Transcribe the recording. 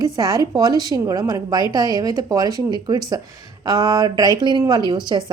Sari polishing కూడా మనకి బయట ఏవైతే polishing liquids dry cleaning వాళ్ళు యూస్ చేస్తారో.